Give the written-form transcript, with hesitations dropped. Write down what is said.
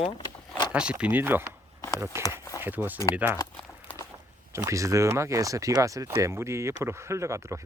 다시 비닐로 이렇게 해 두었습니다. 좀 비스듬하게 해서 비가 왔을 때 물이 옆으로 흘러가도록.